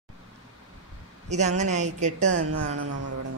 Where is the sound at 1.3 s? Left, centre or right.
Right.